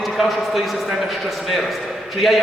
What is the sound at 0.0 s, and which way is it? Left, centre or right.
A man's voice, centre.